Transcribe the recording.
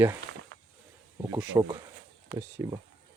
Окушок. Спасибо.